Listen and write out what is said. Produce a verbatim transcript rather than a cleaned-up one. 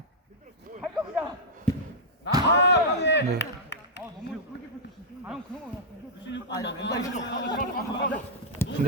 네.